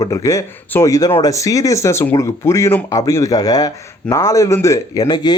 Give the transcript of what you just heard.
ஏற்பட்டிருக்கு. ஸோ இதனோட சீரியஸ்னஸ் உங்களுக்கு புரியணும் அப்படிங்கிறதுக்காக நாளையிலேருந்து என்னைக்கு?